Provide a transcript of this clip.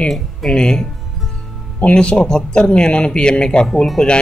ने 1978 में इन्होंने PMA Kakul को ज्वाइन।